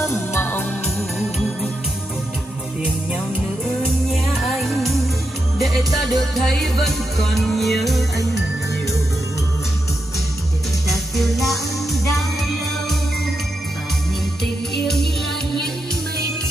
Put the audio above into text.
Mộng đừng tìm nhau nữa nhé anh, để ta được thấy vẫn còn nhớ anh nhiều. Để ta phiêu lãng đã lâu và nhìn tình yêu như là những mây.